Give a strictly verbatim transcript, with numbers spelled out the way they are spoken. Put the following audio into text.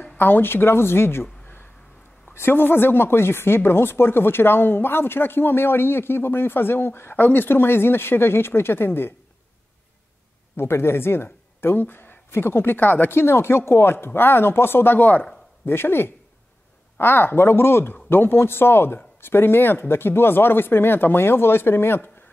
Aonde te grava os vídeos. Se eu vou fazer alguma coisa de fibra, vamos supor que eu vou tirar um... Ah, vou tirar aqui uma meia horinha aqui, vou me fazer um... Aí eu misturo uma resina, chega a gente para te atender. Vou perder a resina? Então fica complicado. Aqui não, aqui eu corto. Ah, não posso soldar agora. Deixa ali. Ah, agora eu grudo. Dou um ponto de solda. Experimento. Daqui duas horas eu vou experimentar. Amanhã eu vou lá e experimento.